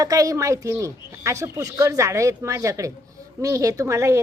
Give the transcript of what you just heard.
काही माहिती नाही. असे पुष्कळ झाडं आहेत माझ्याकडे. मी हे तुम्हाला हे.